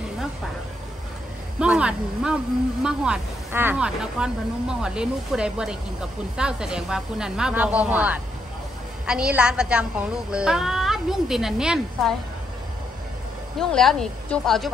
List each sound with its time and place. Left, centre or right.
1.6 s a woman's voice: centre
13.6 s a woman's voice: centre